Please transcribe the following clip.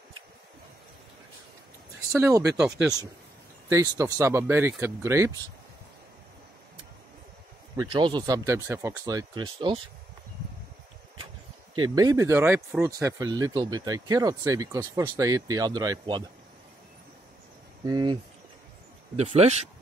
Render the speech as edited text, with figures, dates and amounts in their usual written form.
There's a little bit of this taste of some American grapes, which also sometimes have oxalate crystals. Okay, maybe the ripe fruits have a little bit. I cannot say because first I ate the unripe one. The flesh.